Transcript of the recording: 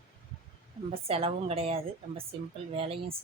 ரொம்ப செலவும் கிடையாது, ரொம்ப சிம்பிள் வேலையும்.